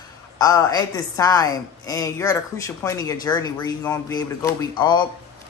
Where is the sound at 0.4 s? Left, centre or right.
Centre.